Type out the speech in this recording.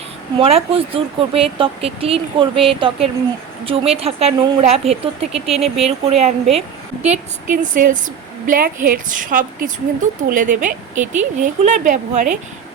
মরা কোষ দূর করবে, ত্বককে ক্লিন করবে, ত্বকের জমে থাকা নোংরা ভেতর থেকে টেনে বের করে আনবে, dead skin cells, black heads সব কিছু কিন্তু তুলে দেবে। এটি রেগুলার ব্যবহারে।